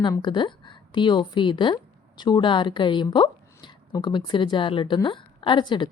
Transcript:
നമുക്കിത് തീ ഓഫ് ചെയ്ത് ചൂടാറി കഴിയുമ്പോൾ നമുക്ക് മിക്സിയുടെ ജാറിലിട്ടൊന്ന് അരച്ചെടുക്കാം.